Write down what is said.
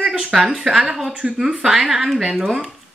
Sehr gespannt. Für alle Hauttypen, für eine Anwendung.